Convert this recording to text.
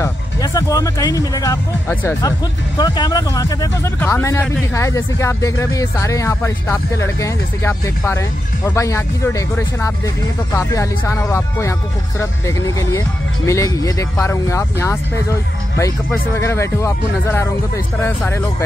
ऐसा गोवा में कहीं नहीं मिलेगा आपको। अच्छा। आप खुद थोड़ा कैमरा घुमा के देखो सभी। हाँ, मैंने अभी दिखाया, जैसे कि आप देख रहे हैं ये सारे यहाँ पर स्टाफ के लड़के हैं, जैसे कि आप देख पा रहे हैं। और भाई यहाँ की जो डेकोरेशन आप देखेंगे तो काफ़ी आलीशान और आपको यहाँ को खूबसूरत देखने के लिए मिलेगी। ये देख पा रहे होंगे आप, यहाँ पे जो भाई कपल्स वगैरह बैठे हुए आपको नजर आ रहे होंगे, तो इस तरह सारे लोग।